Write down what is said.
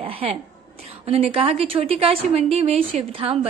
है। उन्होंने कहा कि छोटी काशी मंडी में शिवधाम।